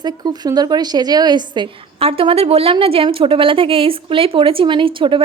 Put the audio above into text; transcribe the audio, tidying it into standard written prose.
খুব সুন্দর করে সেজেও এসছে। আর তোমাদের বললাম না যে আমি ছোটোবেলা থেকে এই স্কুলেই পড়েছি, মানে ছোটোবেলা।